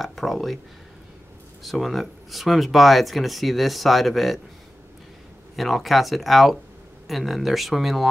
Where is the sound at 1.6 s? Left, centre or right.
Centre.